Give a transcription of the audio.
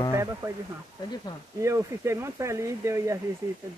Peba foi de van. Foi de van. E eu fiquei muito feliz de eu ir à visita.